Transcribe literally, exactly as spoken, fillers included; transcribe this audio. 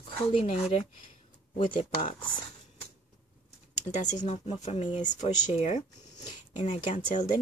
coordinated with the box. That is not for me, it's for share, and I can tell the